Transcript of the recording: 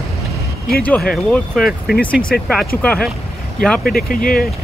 ये जो है वो फिनिशिंग सेट पे आ चुका है। यहाँ पे देखिए ये।